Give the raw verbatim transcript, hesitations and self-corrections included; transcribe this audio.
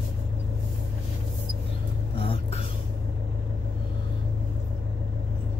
Tak.